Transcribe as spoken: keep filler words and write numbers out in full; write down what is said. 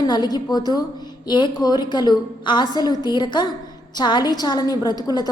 నలిగిపోతూ ఏ కోరికలు ఆశలు తీరక చాలీ చాలని బ్రతుకులతో.